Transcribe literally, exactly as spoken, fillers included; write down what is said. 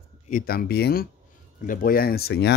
Y también les voy a enseñar.